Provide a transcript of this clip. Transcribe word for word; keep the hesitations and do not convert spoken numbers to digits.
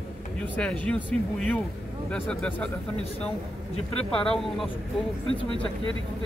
E o Serginho se imbuiu dessa, dessa, dessa missão de preparar o nosso povo, principalmente aquele que tem